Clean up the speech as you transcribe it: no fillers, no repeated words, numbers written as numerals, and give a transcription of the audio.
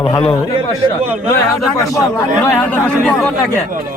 ভালো। 9500, 9500 নিয়ে তোর লাগে।